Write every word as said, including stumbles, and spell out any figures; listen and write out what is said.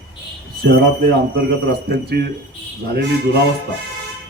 शहरातले अंतर्गत रस्त्यांची झालेली दुरावस्था.